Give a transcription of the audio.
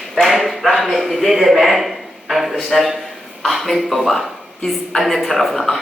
Ben rahmetli dedeme arkadaşlar Ahmet Baba. Biz anne tarafına.